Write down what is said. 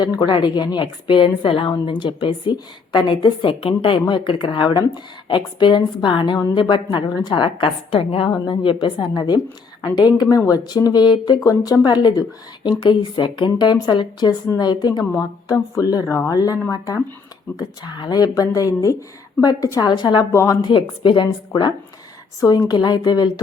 కూడా అడిగాను ఎక్స్పీరియన్స్ ఎలా ఉందని చెప్పేసి. తనైతే సెకండ్ టైం ఇక్కడికి రావడం, ఎక్స్పీరియన్స్ బాగానే ఉంది, బట్ నడవడం చాలా కష్టంగా ఉందని చెప్పేసి అన్నది. అంటే ఇంక మేము వచ్చినవి అయితే కొంచెం పర్లేదు, ఇంకా ఈ second time select చేసింది అయితే ఇంకా మొత్తం ఫుల్ రాళ్ళు అనమాట. ఇంకా చాలా ఇబ్బంది అయింది, బట్ చాలా చాలా బాగుంది ఎక్స్పీరియన్స్ కూడా. సో ఇంక ఇలా అయితే వెళ్తూ.